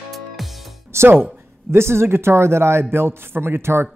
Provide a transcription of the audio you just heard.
So this is a guitar that I built from a guitar